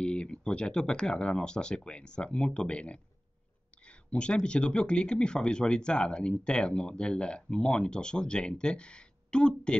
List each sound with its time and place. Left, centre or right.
0.0 s speech: left